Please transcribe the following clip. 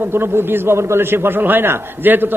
কোনো বীজ বপন করলে সে ফসল হয় না, যেহেতু।